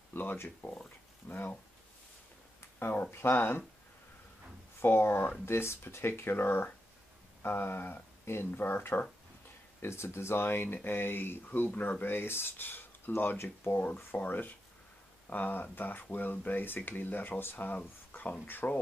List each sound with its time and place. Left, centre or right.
0.1 s speech: left
2.8 s speech: left
4.8 s speech: left
9.8 s speech: left
18.1 s a sound: left
18.6 s speech: left